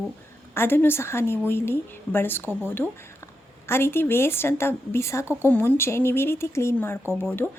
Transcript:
ಅದನ್ನು ಸಹ ನೀವು ಇಲ್ಲಿ ಬಳಸ್ಕೋಬೋದು. ಆ ರೀತಿ ವೇಸ್ಟ್ ಅಂತ ಬಿಸಾಕೋಕ್ಕೂ ಮುಂಚೆ ನೀವು ಈ ರೀತಿ ಕ್ಲೀನ್ ಮಾಡ್ಕೋಬೋದು.